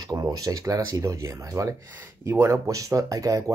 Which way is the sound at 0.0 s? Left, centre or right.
Right.